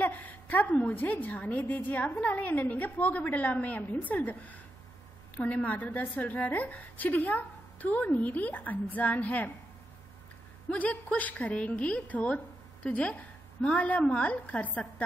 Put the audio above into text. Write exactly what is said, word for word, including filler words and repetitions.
தப் முஜே ஜானே தீஜியே, அதனால என்ன நீங்க போக விடலாமே அப்படின்னு சொல்லுது. உடனே மாதவதாஸ் சொல்றாரு, சிடியா தூ நீரி அன்சான் ஹே, मुझे खुश करेंगी तो तुझे माला माल कर सकता.